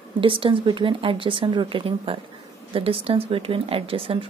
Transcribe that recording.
Distance between adjacent rotating part. The distance between adjacent.